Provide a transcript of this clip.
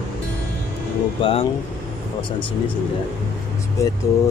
Lubang kawasan sini saja supaya itu.